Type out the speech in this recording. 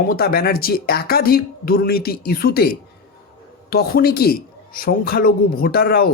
মমতা ব্যানার্জি একাধিক দুর্নীতি ইস্যুতে, তখনই কি সংখ্যালঘু ভোটাররাও